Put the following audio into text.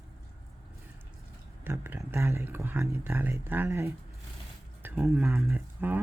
Dobra, dalej, kochani, dalej, dalej. Tu mamy, o.